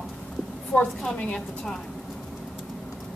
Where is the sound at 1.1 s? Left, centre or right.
Left.